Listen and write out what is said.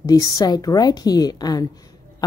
The site right here, and